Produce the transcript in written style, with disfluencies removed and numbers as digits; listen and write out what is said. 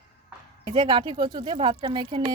এই যে গাঠি কচু দিয়ে ভাতটা মেখে নিয়ে।